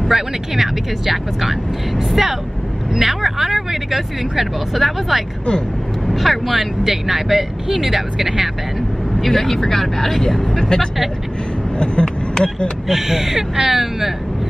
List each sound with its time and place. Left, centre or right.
0.1 s speech: centre
9.2 s speech: centre
10.6 s speech: left
12.8 s speech: centre